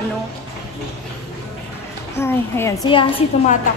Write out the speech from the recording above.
Ano? Ay, ayan. Si Yasi tumatak.